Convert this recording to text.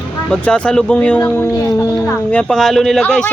Magsasalubong yung pangalo nila, guys.